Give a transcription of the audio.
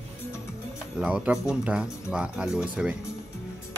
La otra punta va al USB.